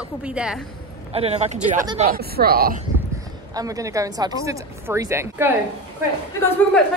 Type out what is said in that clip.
We'll be there. I don't know if I can do that, but fra. And we're going to go inside because it's freezing. Go, quick. Hey guys, welcome back to my